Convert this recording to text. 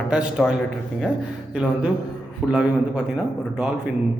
Attach toilet இருக்குங்க. இதில் வந்து ஃபுல்லாகவே வந்து பார்த்திங்கன்னா ஒரு டால்ஃபின்.